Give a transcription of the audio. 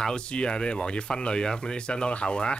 書啊，咩黃葉分類啊，咁啲相當厚啊。